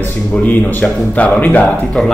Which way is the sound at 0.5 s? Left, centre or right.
Left.